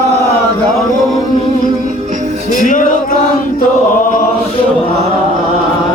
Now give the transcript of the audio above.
ছিল ক্লান্ত অসহায়।